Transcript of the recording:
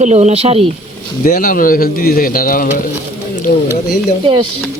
হলো না শাড়ি। দেন, আমরা খালি দিয়ে থাকি দাদা আমরা। বেশ।